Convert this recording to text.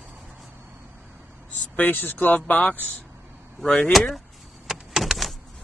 Spacious glove box right here.